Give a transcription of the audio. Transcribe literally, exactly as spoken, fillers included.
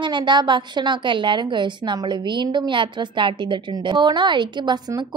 അങ്ങനെ ഇതാ ഭക്ഷണമൊക്കെ എല്ലാവരും കഴിച്ച് നമ്മൾ വീണ്ടും യാത്ര സ്റ്റാർട്ട് ചെയ്തിട്ടുണ്ട്. പോണ വഴിക്ക് ബസ്സിൽ നിന്ന്.